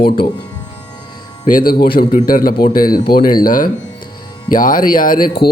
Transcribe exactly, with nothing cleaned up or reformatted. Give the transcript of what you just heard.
Photo வேதகோஷம் ட்விட்டரில் போட்டு போனேன்னா யார் யார்.